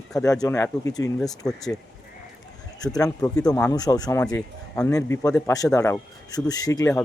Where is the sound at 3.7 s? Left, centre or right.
Centre.